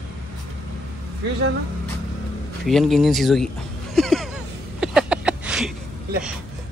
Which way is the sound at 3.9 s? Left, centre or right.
Centre.